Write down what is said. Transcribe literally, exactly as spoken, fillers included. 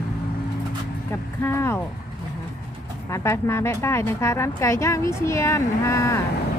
กับข้าวนะคะ ผ่านไปมาแวะได้นะคะ ร้านไก่ย่างวิเชียรค่ะ